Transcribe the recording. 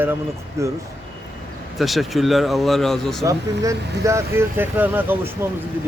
Bayramını kutluyoruz. Təşəkkürlər, Allah razı olsun. Rabbimden bir dahaki yıl tekrarına kavuşmamızı diliyorum.